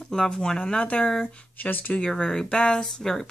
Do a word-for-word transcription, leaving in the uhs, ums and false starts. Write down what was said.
Love one another. Just do your very best. Very